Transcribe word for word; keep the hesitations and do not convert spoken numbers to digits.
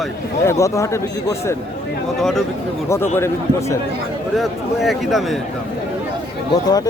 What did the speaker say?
এ, গত হাটে বিক্রি করছেন? গত হাটেও বিক্রি করছি। কত করে বিক্রি করছেন? ওটা একই দামে দাম। গত হাটে।